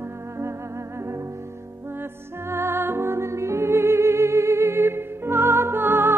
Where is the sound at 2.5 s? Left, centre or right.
Right.